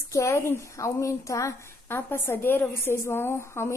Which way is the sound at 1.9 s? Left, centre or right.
Left.